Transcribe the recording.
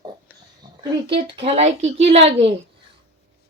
Cricket খেলায় কী কী লাগে?